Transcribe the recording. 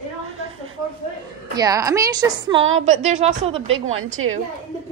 It only goes to 4 foot. Yeah, I mean, it's just small, but there's also the big one too. Yeah, in the